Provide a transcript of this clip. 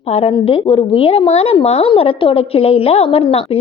பறந்து ஒரு உயரமான மாமரத்தோட கிளையில அமர்ந்தான்.